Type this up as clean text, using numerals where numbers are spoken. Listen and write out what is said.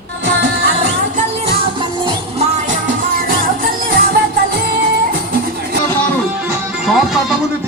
రావు తల్లి రావు తల్లి మాయమ్మ రావు తల్లి రావే తల్లి. Sir shop కట్టముందు.